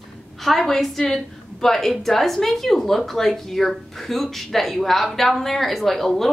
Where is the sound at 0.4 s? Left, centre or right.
Centre.